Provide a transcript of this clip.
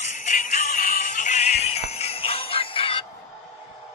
Jingle all the way. Oh, what fun.